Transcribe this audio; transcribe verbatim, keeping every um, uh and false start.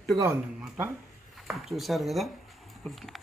గా ఉందన్నమాట. చూసారు కదా.